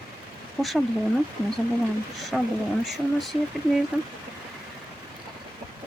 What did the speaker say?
По шаблону, не забуваємо шаблон, що у нас є під низом.